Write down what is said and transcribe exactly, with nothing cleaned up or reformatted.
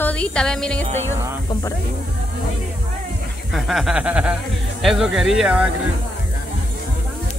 Todita, ve, miren este ayuno compartido. Eso quería, va a creer.